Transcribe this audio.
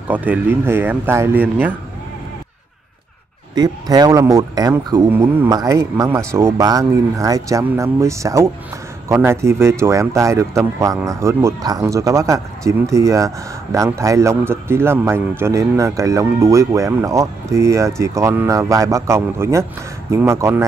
Có thể liên hệ em Tài liền nhé. Tiếp theo là một em khứu mun mái mang mã số 3256. Con này thì về chỗ em Tài được tầm khoảng hơn một tháng rồi các bác ạ. Chim thì đang thay lông rất chi là mạnh, cho nên cái lông đuôi của em nó thì chỉ còn vài ba cọng thôi nhé. Nhưng mà con này